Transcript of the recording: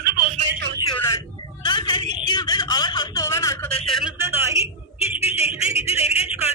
Bozmaya çalışıyorlar. Zaten 2 yıldır ağır hasta olan arkadaşlarımız da dahil hiçbir şekilde bizi revire çıkartmıyorlar.